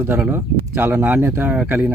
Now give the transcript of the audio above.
ధరలో చాలా నాణ్యత కలిగిన.